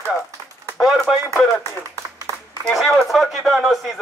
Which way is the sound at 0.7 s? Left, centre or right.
Centre.